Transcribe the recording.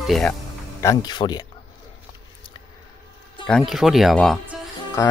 テアランキフォリア。ランキフォリアは